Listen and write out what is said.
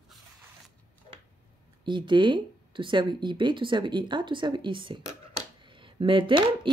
ID تساوي IB تساوي IA تساوي IC. مادام.